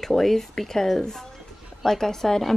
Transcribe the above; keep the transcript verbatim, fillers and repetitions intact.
Toys because, like I said, I'm